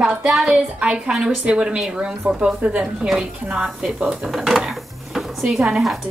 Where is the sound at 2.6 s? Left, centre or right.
Right.